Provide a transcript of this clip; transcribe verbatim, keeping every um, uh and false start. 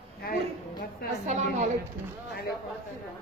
Assalamu alaikum. Alaikum salam.